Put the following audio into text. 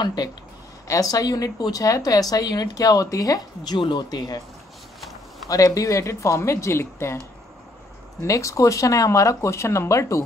Contact. SI unit पूछा है तो एसआई यूनिट क्या होती है? जूल होती है और एब्रीविएटेड फॉर्म में जी लिखते हैं। नेक्स्ट क्वेश्चन है हमारा क्वेश्चन नंबर 2।